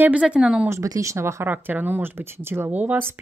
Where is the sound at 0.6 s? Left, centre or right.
Right.